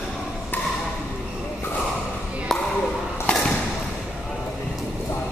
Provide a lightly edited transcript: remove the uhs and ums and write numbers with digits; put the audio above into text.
(no speech)